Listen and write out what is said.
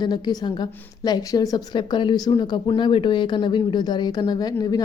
नक्की सांगा. Like, share, subscribe करायला विसरू नका. पुन्हा भेटूया एका नवीन व्हिडिओद्वारे एका नव्या नवीन.